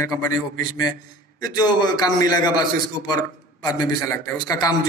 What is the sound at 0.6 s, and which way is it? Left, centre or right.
A man's voice, left.